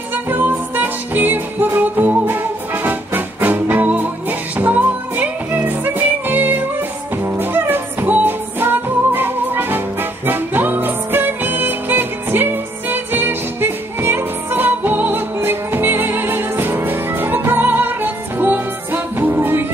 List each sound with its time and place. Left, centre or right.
0.1 s music: right